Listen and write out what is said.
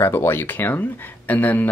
Grab it while you can. And then